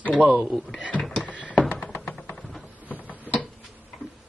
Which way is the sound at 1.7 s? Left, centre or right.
Left.